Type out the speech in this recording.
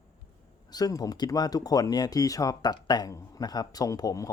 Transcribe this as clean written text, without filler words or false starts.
ซึ่งผมคิดว่าทุกคนเนี่ยที่ชอบตัดแต่งนะครับทรงผมของ